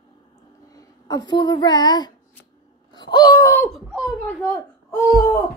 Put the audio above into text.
And for the rare, oh my god, oh!